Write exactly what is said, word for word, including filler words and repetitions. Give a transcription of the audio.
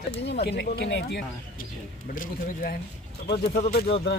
किन्ने किन्ने दित्ती? बड्डे कुत्थै भेजे दा? पर जित्थै तू भेजो उद्धर।